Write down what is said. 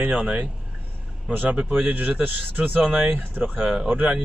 Zmienionej. Można by powiedzieć, że też skróconej, trochę.